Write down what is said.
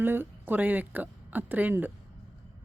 കുറേ വെക്കാം, അത്രയുണ്ട്.